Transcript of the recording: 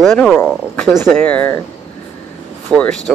Literal, because they're forced.